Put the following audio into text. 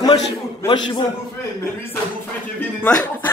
Moi je suis bon. Mais lui ça bouffait, Kevin. Ouais.